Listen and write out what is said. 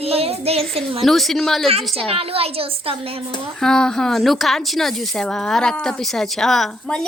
దెయ్యం సినిమా. నువ్వు సినిమాలో చూసావా? అవి చూస్తాం మేము. ఆహా, నువ్వు కాంచనా చూసావా? రక్త పిశాచి. మళ్ళీ.